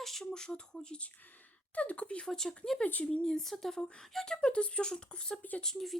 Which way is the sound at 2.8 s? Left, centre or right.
Left.